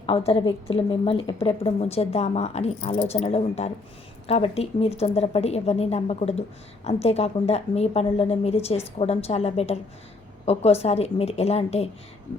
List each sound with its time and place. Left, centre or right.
0.0 s a woman's voice: left